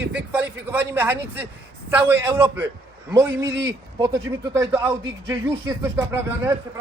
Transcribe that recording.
Wykwalifikowani mechanicy z całej Europy. Moi mili, podchodzimy tutaj do Audi, gdzie już jest coś naprawiane.